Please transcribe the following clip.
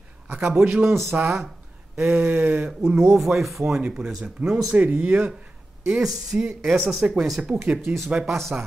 Acabou de lançar o novo iPhone, por exemplo. Não seria essa sequência. Por quê? Porque isso vai passar.